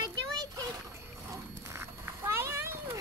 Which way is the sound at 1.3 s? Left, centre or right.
Centre.